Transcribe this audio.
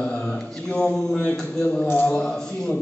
Io ܟܕ ܝܠܗ fino.